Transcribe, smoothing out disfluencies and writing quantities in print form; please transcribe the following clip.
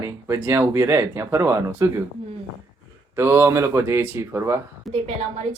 પછી જ્યાં ઊભી રહે ત્યાં ફરવાનું. શું કહ્યું? તો અમે લોકો જઈએ છીએ ફરવા. તે પહેલા અમારી.